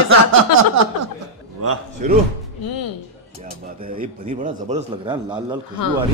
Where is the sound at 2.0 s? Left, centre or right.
Centre.